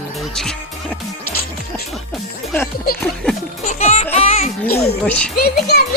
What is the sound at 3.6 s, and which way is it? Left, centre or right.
Speech, left.